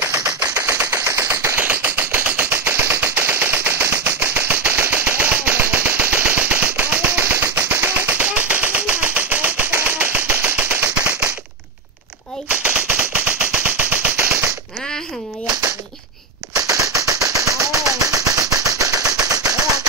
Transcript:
A ver, déjame las cosas. Ay. Ah, no, ya sabía. A ver.